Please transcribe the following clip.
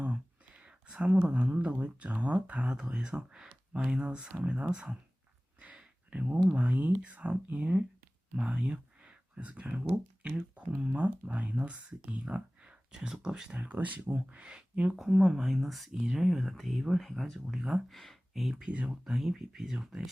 3으로 나눈다고 했죠. 다 더해서 마이너스 3에다 3, 그리고 마이 3, 1, 마이 6. 그래서 결국 1, 마이너스 2가 최소값이 될 것이고 1, 마이너스 2를 여기다 대입을 해가지고 우리가 AP 제곱 더하기 BP 제곱 더하기.